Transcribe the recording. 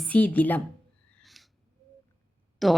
C দিলাম। তো।